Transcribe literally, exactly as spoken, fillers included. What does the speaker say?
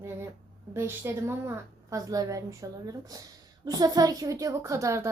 Yani beş dedim ama fazla vermiş olabilirim. Bu seferki video bu kadardı.